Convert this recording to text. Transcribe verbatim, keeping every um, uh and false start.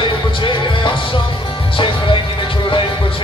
Bu chehra yoshim, chehrangni ko'ray bu.